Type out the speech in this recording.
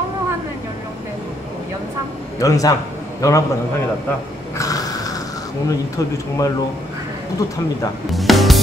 선호하는 연령대는 뭐 연상? 연상. 연하보다 연상이 낫다. 오늘 인터뷰 정말로 뿌듯합니다.